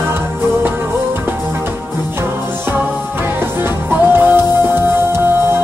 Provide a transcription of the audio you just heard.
Yo soy.